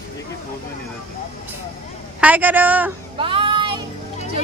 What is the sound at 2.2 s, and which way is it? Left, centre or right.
Speech, centre.